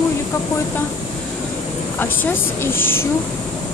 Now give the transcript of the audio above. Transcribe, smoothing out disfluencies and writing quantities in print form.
Или какой-то. А сейчас ищу.